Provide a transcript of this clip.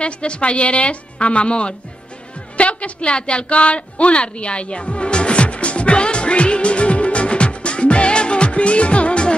Festes falleres amb amor. Feu que esclate al cor una rialla. But we never be.